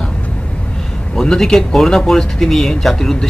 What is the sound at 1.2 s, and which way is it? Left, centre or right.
A man's voice, centre.